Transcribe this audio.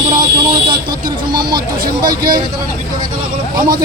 আমরা জননেতা তদবির মোহাম্মদ জসিম ভাইকে আমাদের।